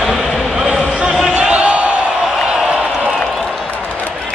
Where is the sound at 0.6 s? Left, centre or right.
Centre.